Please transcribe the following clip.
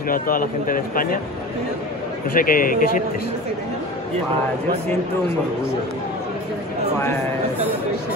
Sino a toda la gente de España. No sé qué sientes. Yo siento un orgullo. Pues.